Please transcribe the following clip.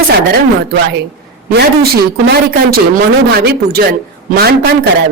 साधारण महत्व आहे. या दिवशी कुमारिकांचे मनोभावे पूजन, मानपान करावे.